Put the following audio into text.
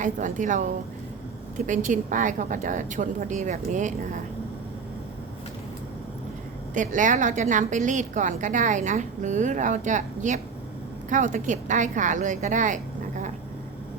ไอ้ส่วนที่เรา ที่เป็นชิ้นป้ายเขาก็จะชนพอดีแบบนี้นะคะ เสร็จแล้วเราจะนำไปรีดก่อนก็ได้นะ หรือเราจะเย็บ เข้าตะเข็บใต้ขาเลยก็ได้นะคะ